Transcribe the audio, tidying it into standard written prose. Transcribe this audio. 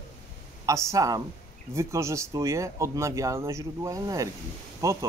A sam wykorzystuje odnawialne źródła energii po to,